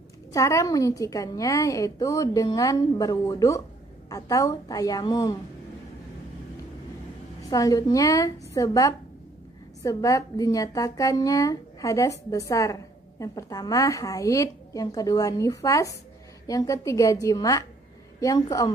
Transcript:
Cara menyucikannya yaitu dengan berwudu atau tayamum. Selanjutnya, sebab dinyatakannya hadas besar. Yang pertama haid, yang kedua nifas, yang ketiga jima, yang keempat.